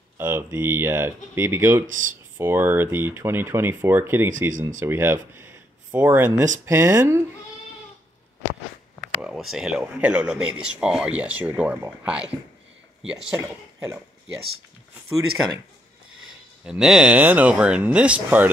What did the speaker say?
Of the baby goats for the 2024 kidding season. So we have 4 in this pen. Well, we'll say hello. Hello, little babies. Oh, yes, you're adorable. Hi. Yes, hello. Hello. Yes. Food is coming. And then over in this part